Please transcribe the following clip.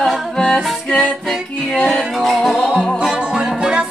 Sabes que te quiero. Con todo el corazón.